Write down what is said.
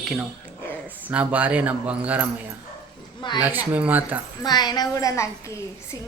ఎక్కినావు. నా భార్య నా బంగారం అయ్యా, లక్ష్మీమాత. మా ఆయన కూడా నాకు.